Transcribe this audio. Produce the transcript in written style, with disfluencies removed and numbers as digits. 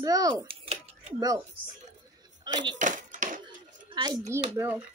Bro. Bro. Idea, bro.